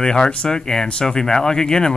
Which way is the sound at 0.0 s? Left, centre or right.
Left.